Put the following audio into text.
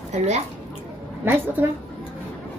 별로야? 맛있어, 그냥.